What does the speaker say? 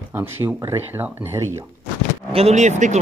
غنمشيو الرحلة نهريه. قالوا لي في ديك.